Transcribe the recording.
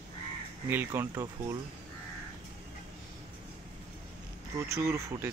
নীলকণ্ঠ ফুল প্রচুর ফুটে।